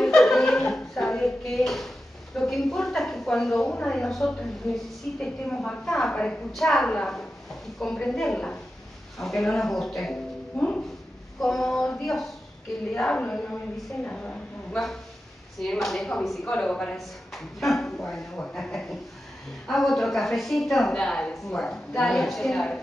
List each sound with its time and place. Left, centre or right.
0.0 s music: centre
2.3 s a woman's voice: centre
6.5 s a woman's voice: centre
15.6 s a woman's voice: centre
16.9 s a woman's voice: centre